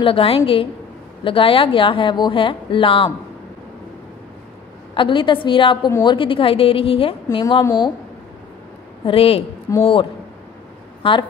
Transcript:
लगाएंगे, लगाया गया है वो है लाम। अगली तस्वीर आपको मोर की दिखाई दे रही है। मेवा मो रे मोर, हर्फ।